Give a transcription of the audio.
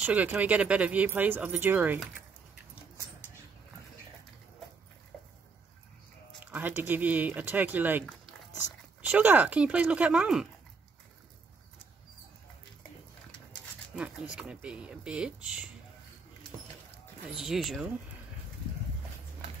Sugar, can we get a better view, please, of the jewellery? I had to give you a turkey leg. Sugar, can you please look at Mum? No, he's going to be a bitch, as usual.